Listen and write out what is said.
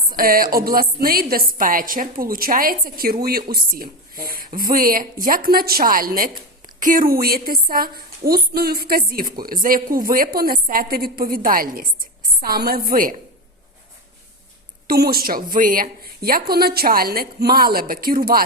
Обласний диспетчер, получається, керує усім. Ви, як начальник, керуєтеся усною вказівкою, за яку ви понесете відповідальність. Саме ви. Тому що ви, як начальник, мали би керувати.